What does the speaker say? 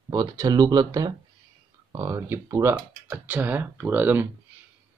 बहुत अच्छा लुक लगता है और ये पूरा अच्छा है, पूरा एकदम।